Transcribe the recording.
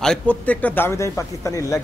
আর প্রত্যেকটা দামি দামি পাকিস্তানি।